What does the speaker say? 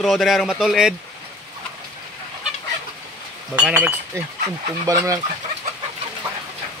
Dere arong matulid. Baka na tumba naman lang.